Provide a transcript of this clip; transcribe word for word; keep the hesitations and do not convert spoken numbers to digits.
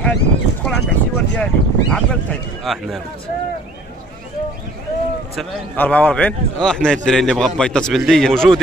دخل عند الحسيوه ديالي عبد اللطيف. آه حنا أربعة وأربعين. آه حنا الدراري اللي بغى بيطات بلديه موجود.